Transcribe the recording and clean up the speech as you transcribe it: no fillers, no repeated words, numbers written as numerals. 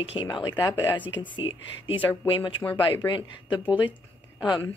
Came out like that, but as you can see, these are way much more vibrant. The bullet.